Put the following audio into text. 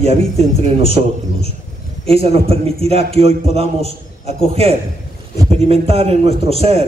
Y habite entre nosotros. Ella nos permitirá que hoy podamos acoger, experimentar en nuestro ser.